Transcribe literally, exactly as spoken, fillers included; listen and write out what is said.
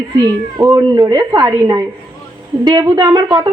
অন্যরে সারি নাই। দেবুদা আমার কথা।